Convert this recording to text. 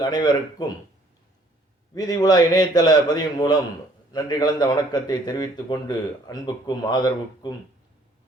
அனைவருக்கும் வீதி உலா இணையதள பதிவின் மூலம் நன்றி கலந்த வணக்கத்தை தெரிவித்துக் கொண்டு, அன்புக்கும் ஆதரவுக்கும்.